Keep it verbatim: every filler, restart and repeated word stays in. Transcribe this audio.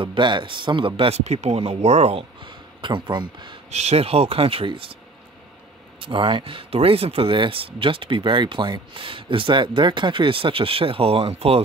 The best, some of the best people in the world come from shithole countries. All right. The reason for this, just to be very plain, is that their country is such a shithole and full of